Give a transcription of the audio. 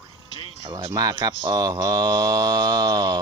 อร่อยมากครับโอ้โห